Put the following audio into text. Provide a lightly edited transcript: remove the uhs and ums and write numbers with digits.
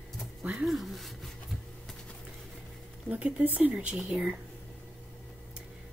Wow. Look at this energy here.